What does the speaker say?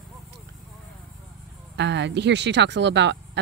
Here she talks a little about